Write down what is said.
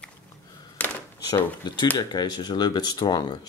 So the Tudeer case is a little bit stronger.